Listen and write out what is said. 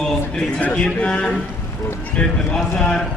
31, Peter Lazar.